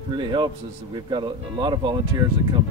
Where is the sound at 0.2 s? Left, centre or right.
Centre.